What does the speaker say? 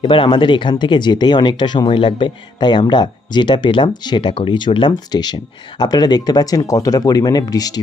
এবার আমাদের এখান থেকে যেতেই অনেকটা সময় লাগবে, তাই আমরা যেটা পেলাম সেটা করেই চললাম স্টেশন। আপনারা দেখতে পাচ্ছেন কতটা পরিমাণে বৃষ্টি।